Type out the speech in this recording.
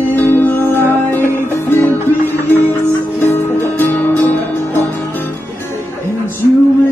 Life in peace. And you.